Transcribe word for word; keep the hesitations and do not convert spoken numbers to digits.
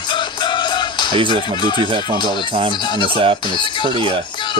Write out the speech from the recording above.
I use it with my Bluetooth headphones all the time on this app, and it's pretty, uh,